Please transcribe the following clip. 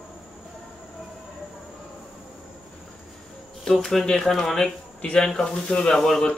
তো ফ্রেন্ড, এখানে অনেক ডিজাইন কাপড় হিসেবে ব্যবহার করতে।